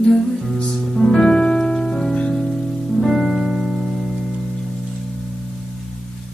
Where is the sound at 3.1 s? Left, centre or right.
Centre.